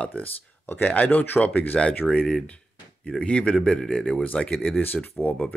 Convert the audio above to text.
This. Okay, I know Trump exaggerated. You know, he even admitted it. It was like an innocent form of